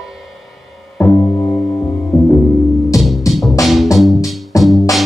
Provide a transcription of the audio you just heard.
(no speech)